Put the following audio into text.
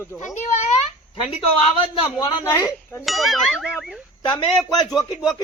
ઠંડી વાહે. ઠંડી તો આવે જ ના, મોણા નહીં. ઠંડી તો માથે જાય આપણી. તમે કોઈ જોકીટ બોકીટ.